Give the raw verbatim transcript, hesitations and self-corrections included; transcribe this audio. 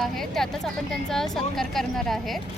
आहे, त्यातच आपण त्यांचा सत्कार करणार आहे.